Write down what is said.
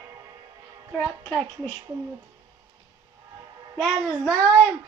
Grab Pack'miş bunun adı. Ben знаю.